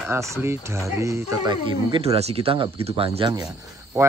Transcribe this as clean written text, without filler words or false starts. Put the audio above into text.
Asli dari Teteki. Mungkin durasi kita nggak begitu panjang ya.